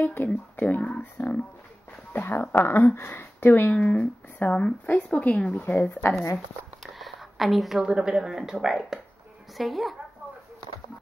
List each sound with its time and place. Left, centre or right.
0.0 s speech: left
2.1 s speech: left
5.8 s speech: left
7.0 s a woman's voice: centre